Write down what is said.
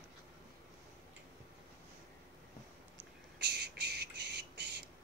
(no speech)